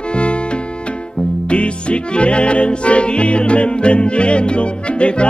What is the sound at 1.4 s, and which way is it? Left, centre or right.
Music, left.